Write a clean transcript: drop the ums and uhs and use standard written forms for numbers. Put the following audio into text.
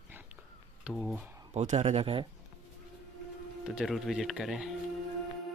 तो बहुत सारा जगह है, तो ज़रूर विजिट करें।